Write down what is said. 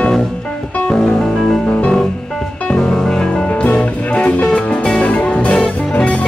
(no speech)